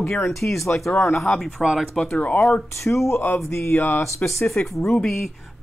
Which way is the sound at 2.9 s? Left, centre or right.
Left.